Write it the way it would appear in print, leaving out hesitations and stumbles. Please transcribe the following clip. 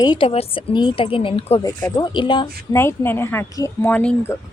8 hours ನೀಟಾಗಿ ನೆನ್ಕೋಬೇಕದು. ಇಲ್ಲ night ನೆನೆ ಹಾಕಿ ಮಾರ್ನಿಂಗ್.